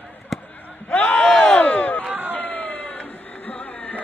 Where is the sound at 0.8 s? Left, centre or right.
Left.